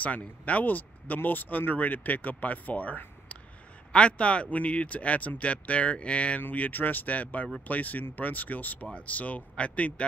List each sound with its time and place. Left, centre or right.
0.0 s speech: left
6.7 s speech: left